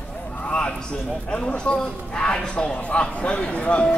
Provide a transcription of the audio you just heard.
Ah, vi sidder ned. Er der nogen, der står op? Ja, vi står op. Ah, der er vi det.